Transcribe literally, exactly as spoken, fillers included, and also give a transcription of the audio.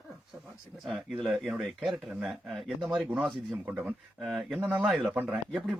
அஹ் இதுல என்னுடைய கேரக்டர் என்ன, அஹ் எந்த மாதிரி குணாசித்தியம் கொண்டவன், அஹ் என்னென்னலாம் இதுல பண்றேன், எப்படி.